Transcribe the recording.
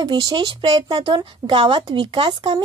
विशेष प्रयत्नातून गावात विकास कामे.